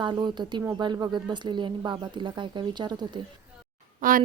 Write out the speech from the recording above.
चालू होतं. ती मोबाईल बघत बसलेली आणि बाबा तिला काय काय विचारत होते. आणि.